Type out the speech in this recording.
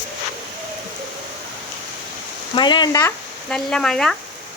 മഴ ഉണ്ടാ? നല്ല മഴ.